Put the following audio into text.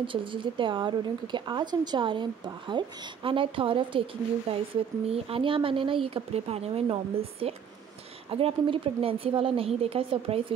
जल्दी जल्दी तैयार हो रही हूँ क्योंकि आज हम जा रहे हैं बाहर and I thought of taking you guys with me. And यहाँ मैंने ना ये कपड़े पहने हुए नॉर्मल से। अगर आपने मेरी प्रेगनेंसी वाला नहीं देखा है, सरप्राइज।